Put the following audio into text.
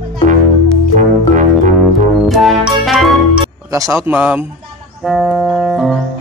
Cash out, ma'am.